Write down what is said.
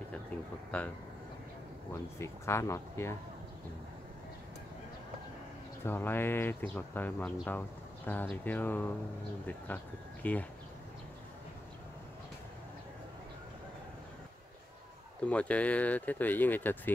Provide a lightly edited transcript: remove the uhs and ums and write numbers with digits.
Cho tình của tờ quần gì khá nó thia cho lấy tình của tờ mình đâu ta đi theo được cả cực kia. Tôi mua chơi thế tôi những cái chặt.